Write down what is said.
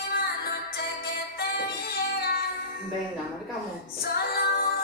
Venga, marcamos.